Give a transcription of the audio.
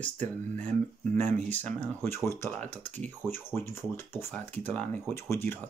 Ezt tényleg nem hiszem el, hogy hogy találtad ki, hogy hogy volt pofád kitalálni, hogy hogy írhat.